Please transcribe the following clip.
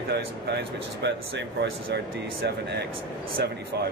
£1,000, which is about the same price as our D7X 75.